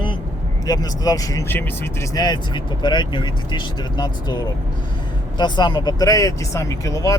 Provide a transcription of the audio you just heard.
Я б не сказав, що він чимось відрізняється від попереднього, від 2019 року. Та сама батарея, ті самі кіловати.